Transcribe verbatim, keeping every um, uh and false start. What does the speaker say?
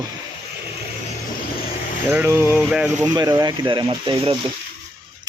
ಎರಡು ಬ್ಯಾಗ್ ಬೊಂಬೈ ರವೆ ಹಾಕಿದ್ದಾರೆ. ಮತ್ತು ಇದರದ್ದು.